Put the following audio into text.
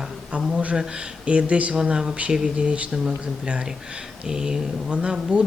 А може, і десь вона взагалі в єдиничному екземплярі. І вона буде.